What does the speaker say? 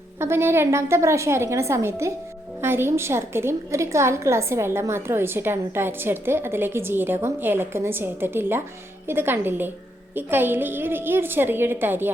അപ്പോൾ ഞാൻ രണ്ടാമത്തെ പ്രാവശ്യം അരയ്ക്കണ സമയത്ത് അരിയും ശർക്കരയും ഒരു 1/4 ഗ്ലാസ് വെള്ളം മാത്രം ഒഴിച്ചിട്ടാണ് കേട്ടോ അരച്ചെടുത്ത്. അതിലേക്ക് ജീരകവും ഏലക്കൊന്നും ചേർത്തിട്ടില്ല. ഇത് കണ്ടില്ലേ, ഈ കയ്യിൽ ഈ ഒരു ചെറിയൊരു തരി.